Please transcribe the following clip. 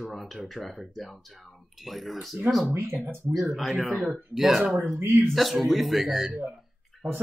Toronto traffic downtown. Like it was Even on the weekend, that's weird. I know. Figure most everybody leaves. That's what we figured. Yeah. I was